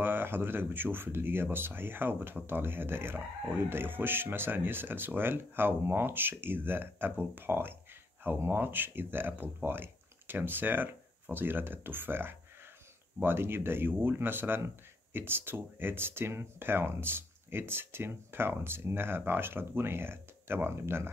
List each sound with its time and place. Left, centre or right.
0.0 s speech: right